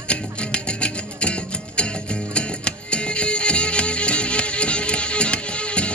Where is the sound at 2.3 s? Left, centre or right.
Left.